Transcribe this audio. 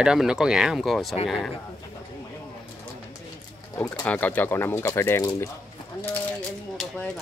Đó mình nó có ngã không cô? Sợ ngã. Uống, cậu cho cậu Năm uống cà phê đen luôn đi. Anh ơi, em mua cà phê mà.